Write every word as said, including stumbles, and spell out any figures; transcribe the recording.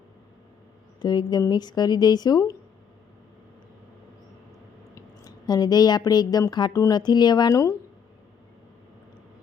તો એકદમ મિક્સ કરી દઈશું. અને દહીં આપણે એકદમ ખાટું નથી લેવાનું.